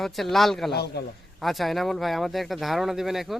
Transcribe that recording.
হচ্ছে লাল কালার। লাল কালার। আচ্ছা এনামুল ভাই, আমাদের একটা ধারণা দিবেন এখন।